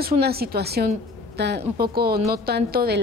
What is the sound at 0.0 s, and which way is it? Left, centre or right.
A woman's voice, right.